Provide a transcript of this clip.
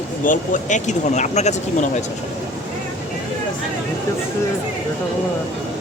গল্প একই ধরনের, আপনার কাছে কি মনে হয়েছে আসলে? এটা বলা।